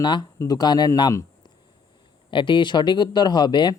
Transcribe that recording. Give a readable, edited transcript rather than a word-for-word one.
দোকানের নাম। এটি সঠিক উত্তর হবে।